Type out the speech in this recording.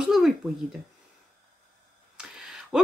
Можливо, й поїде.